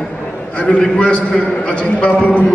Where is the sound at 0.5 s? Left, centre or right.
Left.